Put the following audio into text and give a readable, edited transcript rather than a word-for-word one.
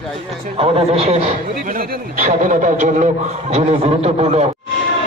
আমাদের দেশের স্বাধীনতার জন্য যিনি গুরুত্বপূর্ণ।